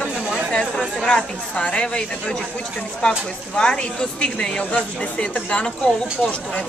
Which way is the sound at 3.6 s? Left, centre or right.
Centre.